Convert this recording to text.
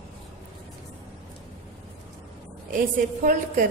ऐसे फोल्ड कर।